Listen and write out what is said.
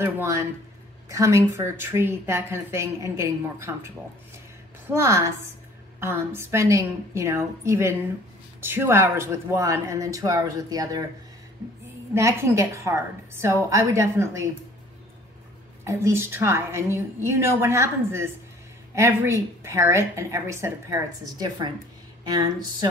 One coming for a treat, that kind of thing, and getting more comfortable. Plus, spending, you know, even 2 hours with one and then 2 hours with the other, that can get hard. So I would definitely at least try. And you know what happens is every parrot and every set of parrots is different. And so